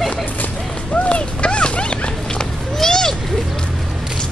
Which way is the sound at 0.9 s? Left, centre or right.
Left.